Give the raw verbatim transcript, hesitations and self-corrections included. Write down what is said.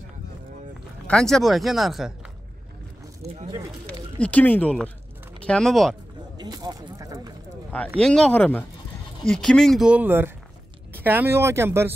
Qancha bu aka narxi? ikki ming dollar. Kami bor. Eng oxiri taqilgan. Ha, eng oxirimi? ikki ming dollar. Kami yo'q ekan bir.